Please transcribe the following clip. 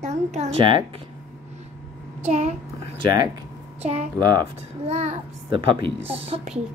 等緊。 Jack. Jack. Jack. Jack loved loves the puppies. The puppy.